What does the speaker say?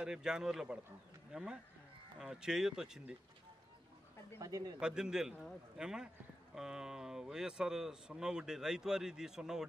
రేపు జనవరిలో పడుతుంది. ఏమ్మా చేయూత వచ్చింది 18,000. ఏమ్మా వైఎస్ఆర్ సున్నా వడ్డీ, రైతు వారి ఇది సున్నా వడ్డీ.